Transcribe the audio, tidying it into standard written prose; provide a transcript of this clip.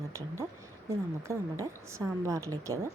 വന്നിട്ടുണ്ട്. ഇനി നമുക്ക് നമ്മുടെ സാമ്പാറിലേക്കത്.